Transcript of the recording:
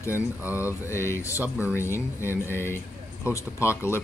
Of a submarine in a post-apocalyptic.